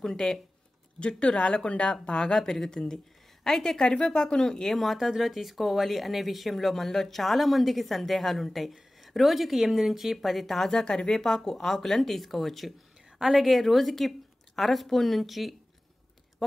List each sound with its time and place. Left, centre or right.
0.0 s speech: centre
0.9 s speech: left
2.3 s speech: centre
3.8 s speech: left
4.7 s speech: centre
10.7 s speech: centre